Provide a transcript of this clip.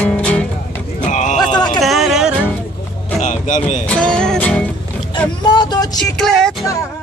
Questa la canto io. Ah, Carmen. Motocicletta.